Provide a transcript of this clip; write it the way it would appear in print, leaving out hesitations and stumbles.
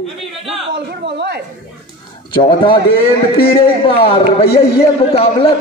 चौथा गेंद फिर एक बार भैया, ये मुकाबला।